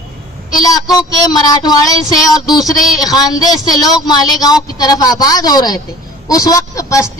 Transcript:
इलाकों के मराठवाड़े से और दूसरे खानदेश से लोग मालेगांव की तरफ आबाद हो रहे थे। उस वक्त बस्ती।